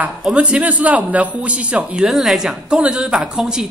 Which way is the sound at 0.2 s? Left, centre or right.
Centre.